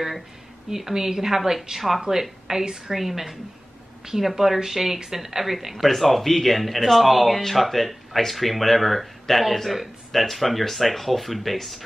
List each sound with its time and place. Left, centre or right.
0.7 s a woman's voice: centre
2.7 s speech: centre